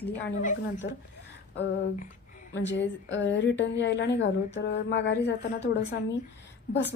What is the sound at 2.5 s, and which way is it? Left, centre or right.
Speech, left.